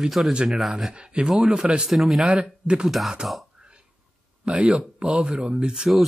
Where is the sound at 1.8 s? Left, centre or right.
Centre.